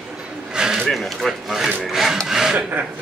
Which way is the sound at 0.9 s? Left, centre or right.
Centre.